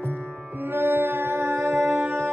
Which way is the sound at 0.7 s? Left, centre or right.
Right.